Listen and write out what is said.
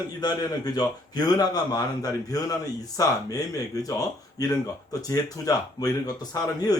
이달에는 그죠? 변화가 많은 달인 변화는 이사, 매매, 그죠? 이런 거, 또 재투자 뭐 이런 것도 사람 헤어.